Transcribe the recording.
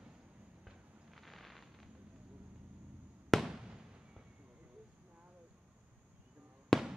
Is this not a?